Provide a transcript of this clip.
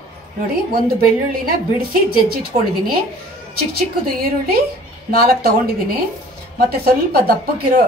ನೋಡಿ, ಒಂದು ಬೆಳ್ಳುಳ್ಳಿನ ಬಿಡಿಸಿ ಜಜ್ಜಿಟ್ಕೊಂಡಿದ್ದೀನಿ. ಚಿಕ್ಕ ಚಿಕ್ಕದು ಈರುಳ್ಳಿ 4 ತೊಗೊಂಡಿದ್ದೀನಿ. ಮತ್ತು ಸ್ವಲ್ಪ ದಪ್ಪಕ್ಕಿರೋ.